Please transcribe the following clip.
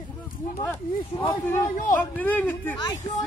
Bundan iyi şuran yok. Bak nereye gitti?